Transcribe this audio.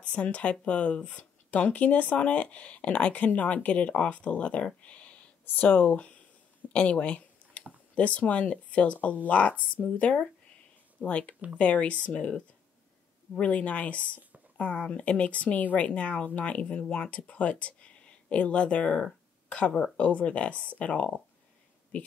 Some type of gunkiness on it, and I could not get it off the leather. So anyway, this one feels a lot smoother, like very smooth, really nice. It makes me right now not even want to put a leather cover over this at all.